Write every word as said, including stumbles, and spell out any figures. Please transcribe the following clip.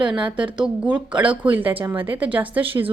ना तर तो गूळ कडक होईल त्याच्यामध्ये, तर जास्त शिजू.